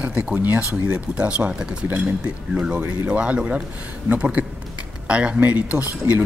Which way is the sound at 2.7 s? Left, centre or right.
Right.